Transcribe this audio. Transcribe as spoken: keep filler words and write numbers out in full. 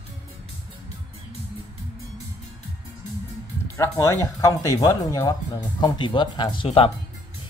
Rất mới nha, không tì vết luôn nha các bác, không tì vết, hàng sưu tầm.